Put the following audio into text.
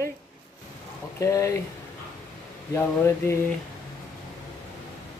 Okay, we are already.